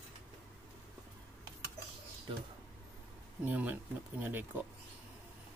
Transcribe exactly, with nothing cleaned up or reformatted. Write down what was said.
Tuh, ini punya Deko.